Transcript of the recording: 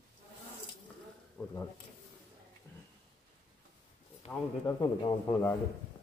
गाँव देखा तो गाँव थोड़ा गाड़ी।